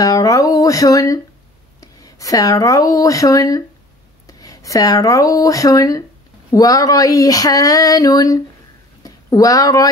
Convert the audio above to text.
فروح، فروح، فروح. وريحان.